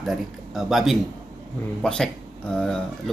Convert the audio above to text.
Dari Babin Polsek.